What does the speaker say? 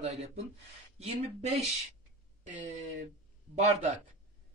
Yapın. 25 bardak.